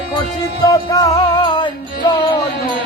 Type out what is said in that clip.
কষিত কাঞ্চন।